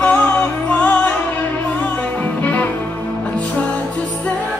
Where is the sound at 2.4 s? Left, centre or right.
Left.